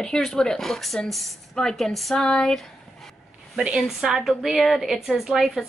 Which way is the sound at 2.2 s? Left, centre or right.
Centre.